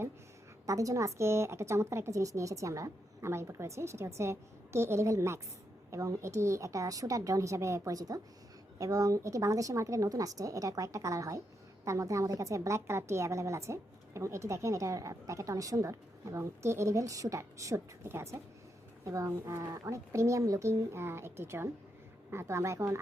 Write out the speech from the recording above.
তাদের জন্য আজকে একটা চমৎকার একটা জিনিস নিয়ে এসেছি আমরা ইম্পোর্ট করেছি, সেটি হচ্ছে K11 max এবং এটি একটা শুটার ড্রোন হিসাবে পরিচিত এবং এটি বাংলাদেশের মার্কেটে নতুন আসছে। এটা কয়েকটা কালার হয়, তার মধ্যে আমাদের কাছে ব্ল্যাক কালারটি অ্যাভেলেবেল আছে এবং এটি দেখেন, এটার প্যাকেটটা অনেক সুন্দর এবং K11 shooter shoot লেখা আছে এবং অনেক প্রিমিয়াম লুকিং একটি ড্রোন। তো আমরা এখন।